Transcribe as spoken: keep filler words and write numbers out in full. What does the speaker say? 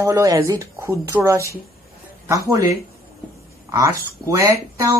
হলো as it ক্ষুদ্র রাশি, তাহলে আর স্কোয়ারটাও।